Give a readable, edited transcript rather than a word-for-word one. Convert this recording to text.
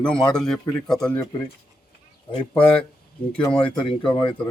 ఎన్నో మాటలు చెప్పిరి, కథలు చెప్పిరి, అయిపోయి ఇంకేమవుతారు ఇంకేమవుతారు.